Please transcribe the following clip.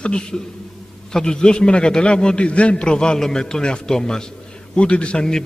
Θα τους δώσουμε να καταλάβουν ότι δεν προβάλλουμε τον εαυτό μας, ούτε τις ανύπαρκτες.